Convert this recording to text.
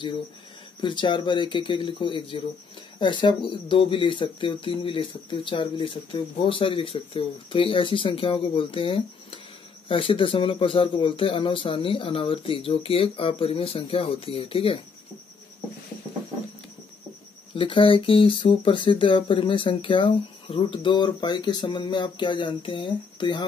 0, फिर 4 बार 1 1 1 लिखो 1 0। ऐसे आप 2 भी ले सकते हो, 3 भी ले सकते हो, 4 भी ले सकते हो, बहुत सारी लिख सकते हो। तो ऐसी संख्याओं को बोलते हैं, ऐसे दशमलव प्रसार को बोलते हैं अनवसानी अनावर्ती, जो कि एक अपरिमेय संख्या होती है। ठीक है, लिखा है कि सुप्रसिद्ध अपरिमेय संख्या √2 और पाई के संबंध में आप क्या जानते हैं। तो यहाँ